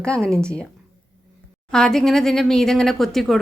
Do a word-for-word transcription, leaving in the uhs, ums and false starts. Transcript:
അങ്ങനെയും ചെയ്യാം. ആദ്യം ഇങ്ങനെ ഇതിന്റെ മീതെ ഇങ്ങനെ കൊത്തി കൊടുക്കും.